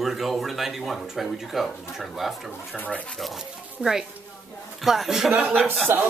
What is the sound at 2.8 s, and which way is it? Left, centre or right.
Speech, left.